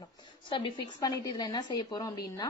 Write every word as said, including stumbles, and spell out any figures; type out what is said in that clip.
So அப்படி fix பண்ணிட்டு இதில் என்ன செய்ய போகிறோம் அப்படின்னா.